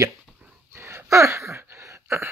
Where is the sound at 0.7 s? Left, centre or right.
Right.